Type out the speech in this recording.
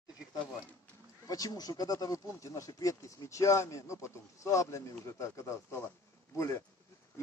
Фехтование. Почему? Что когда-то, вы помните, наши предки с мечами, ну потом с саблями уже так, когда стало более.